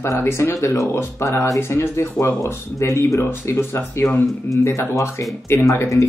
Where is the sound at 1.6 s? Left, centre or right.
Left.